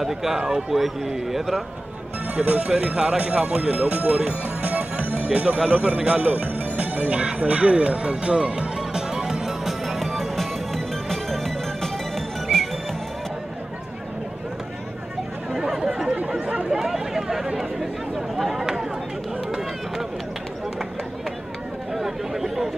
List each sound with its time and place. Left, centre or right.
0.0 s speech: centre
2.3 s speech: right
4.3 s music: right; by 10.2 s centre
11.1 s music: centre
15.5 s chatter: centre
16.2 s a sound: right
16.7 s a sound: centre
21.9 s chatter: centre